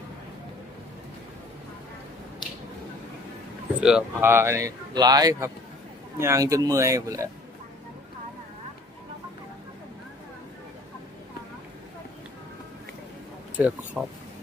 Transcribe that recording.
เสื้อผ้านี่หลายครับ ย่างจนเมื่อยพู้นแหละ เสื้อครอป